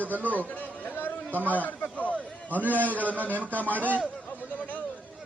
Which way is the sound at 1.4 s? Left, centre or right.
Left.